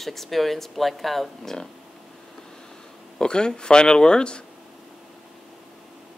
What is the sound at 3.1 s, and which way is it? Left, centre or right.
Speech, left.